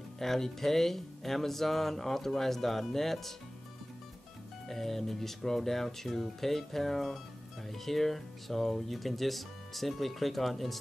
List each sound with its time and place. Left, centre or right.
0.2 s speech: centre
4.6 s speech: centre